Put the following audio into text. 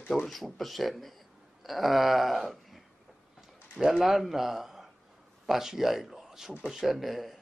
Tatau ona 10%. Lea la na pasia ai loa 10%